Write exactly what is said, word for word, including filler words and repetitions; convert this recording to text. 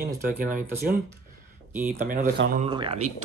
Estoy aquí en la habitación. Y también nos dejaron unos regalitos.